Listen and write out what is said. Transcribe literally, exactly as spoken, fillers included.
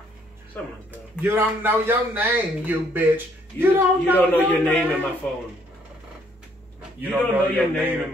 Something like that. You don't know your name, you bitch. You, you don't, know, you don't know your name in my phone. You, you don't, don't know your name in